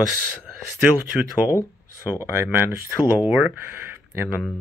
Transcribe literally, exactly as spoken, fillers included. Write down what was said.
Was still too tall, so I managed to lower, and then.